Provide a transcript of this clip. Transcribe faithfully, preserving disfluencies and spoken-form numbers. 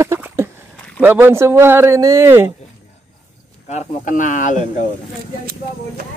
Babon semua hari ini. Karek mau kenalan kau.